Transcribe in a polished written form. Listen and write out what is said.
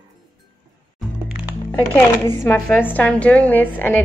Okay, this is my first time doing this and it